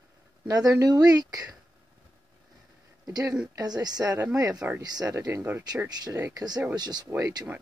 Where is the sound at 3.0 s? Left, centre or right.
Right.